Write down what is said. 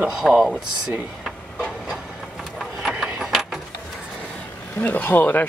The hull, let's see. Into the hull, it